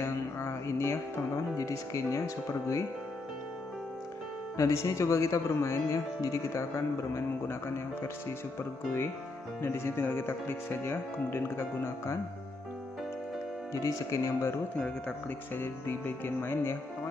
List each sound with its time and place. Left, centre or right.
0.0 s music: left
1.6 s speech: left
4.6 s speech: left
9.6 s speech: left
13.7 s speech: left
15.5 s speech: left